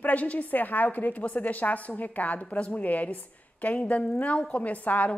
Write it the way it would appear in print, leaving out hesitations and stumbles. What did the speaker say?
Para a gente encerrar, eu queria que você deixasse um recado para as mulheres que ainda não começaram.